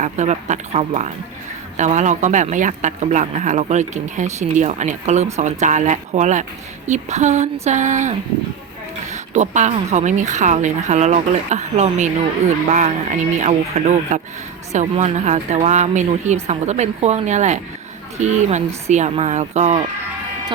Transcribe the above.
เพื่อแบบตัดความหวาน แต่ว่าเราก็แบบไม่อยากตัดกำลังนะคะ เราก็เลยกินแค่ชิ้นเดียว อันเนี้ยก็เริ่มซ้อนจานแล้ว เพราะว่าอะไรหยิบเพิ่มจ้า ตัวปลาของเขาไม่มีคาวเลยนะคะ แล้วเราก็เลยอ่ะลองเมนูอื่นบ้าง อันนี้มีอะโวคาโดกับแซลมอนนะคะ แต่ว่าเมนูที่หยิบซ้ำก็จะเป็นพวกเนี้ยแหละ ที่มันเสียมาแล้วก็